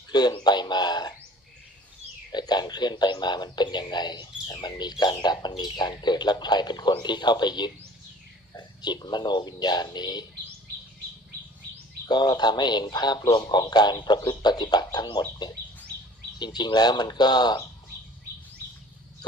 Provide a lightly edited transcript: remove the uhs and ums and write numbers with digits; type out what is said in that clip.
เคลื่อนไปมา และการเคลื่อนไปมามันเป็นยังไงมันมีการดับมันมีการเกิดและใครเป็นคนที่เข้าไปยึด จิตมโนวิญญาณนี้ ก็ทำให้เห็นภาพรวมของการประพฤติปฏิบัติทั้งหมดเนี่ย จริงๆแล้วมันก็